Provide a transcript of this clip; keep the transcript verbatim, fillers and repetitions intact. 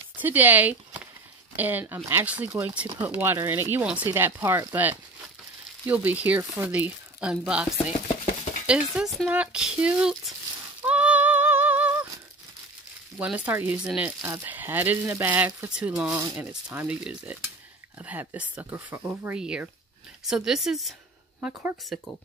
Today, and I'm actually going to put water in it. You won't see that part, but you'll be here for the unboxing. Is this not cute? Oh, I'm gonna start using it. I've had it in a bag for too long and it's time to use it. I've had this sucker for over a year. So this is my Corkcicle.